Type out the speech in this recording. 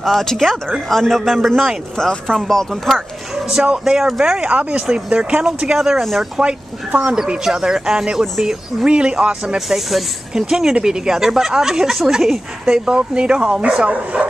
Together on November 9th from Baldwin Park. So they are very obviously, they're kenneled together and they're quite fond of each other, and it would be really awesome if they could continue to be together, but obviously they both need a home. So